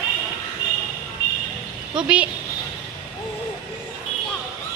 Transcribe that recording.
Ruby.